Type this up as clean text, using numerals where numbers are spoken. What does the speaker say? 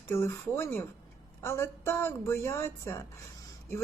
Телефонів, але так бояться. І